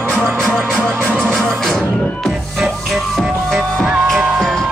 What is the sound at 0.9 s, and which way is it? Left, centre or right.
Music, right.